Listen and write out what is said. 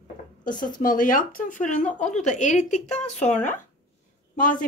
Isıtmalı yaptım fırını. Onu da erittikten sonra malzeme.